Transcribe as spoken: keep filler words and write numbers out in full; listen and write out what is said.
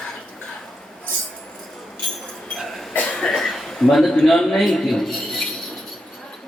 મને જ્ઞાન નહીં થયું.